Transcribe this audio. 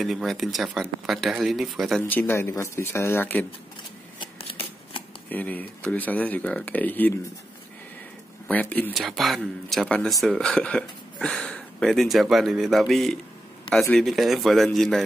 Ini made in Japan. Padahal ini buatan Cina ini pasti, saya yakin. Ini tulisannya juga Keihin. Made in Japan, Japanese. Made in Japan ini, tapi asli ini kayaknya buatan Cina.